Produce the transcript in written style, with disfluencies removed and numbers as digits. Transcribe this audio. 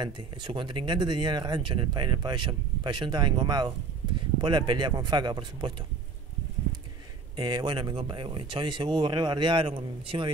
Su contrincante tenía el rancho en el pabellón. El pabellón estaba engomado. Por la pelea con Faca, por supuesto. Bueno, el chabón dice, rebardearon, encima.